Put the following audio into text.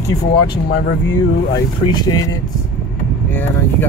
Thank you for watching my review. I appreciate it. And you guys.